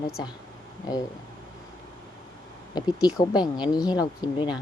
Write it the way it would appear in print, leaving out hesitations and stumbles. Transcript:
แล้วจ้ะ เออ แล้วพี่ติ๊กเขาแบ่งอันนี้ให้เรากินด้วยนะ